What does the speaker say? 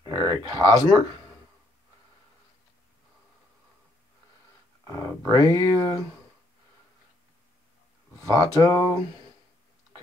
Eric Hosmer. Abreu. Votto.